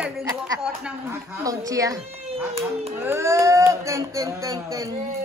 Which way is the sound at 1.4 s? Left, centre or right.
Centre.